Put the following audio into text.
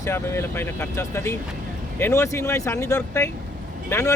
50,000 పైన ఖర్చు వస్తుంది. ఎన్ఓసి ఇన్వాయిస్ అన్నీ దొరుకుతాయి. మాన్యువల్.